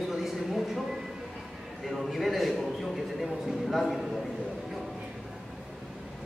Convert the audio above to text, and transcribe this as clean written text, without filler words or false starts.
Eso dice mucho de los niveles de corrupción que tenemos en el ámbito también de la región.